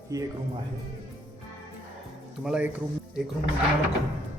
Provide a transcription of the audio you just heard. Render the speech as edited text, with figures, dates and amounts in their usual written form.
ही एक रूम आहे. तुम्हाला एक रूम तुम्हाला खूप.